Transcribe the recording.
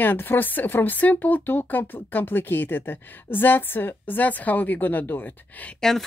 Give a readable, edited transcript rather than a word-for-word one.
And from simple to complicated, that's how we're gonna do it. And